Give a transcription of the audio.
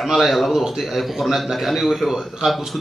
Isticmaalaya labada waqti ay ku qorneed, laakiin aniga wixii qaabka isku.